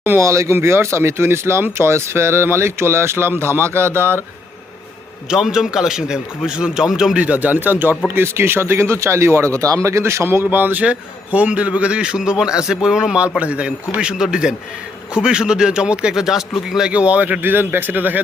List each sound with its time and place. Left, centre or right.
0.2 s speech: right
5.3 s a man's voice: centre
7.3 s speech: right
10.4 s a man's voice: right
10.8 s a man's voice: right; by 13.1 s centre
13.4 s a man's voice: right; by 16.9 s centre
16.9 s a man's voice: right
17.4 s a man's voice: right